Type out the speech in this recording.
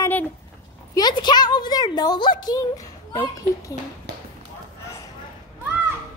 You have the cat over there. No looking. No peeking.